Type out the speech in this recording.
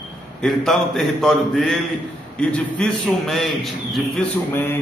Ele está no território dele e dificilmente, dificilmente.